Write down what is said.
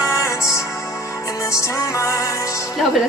Ich glaube,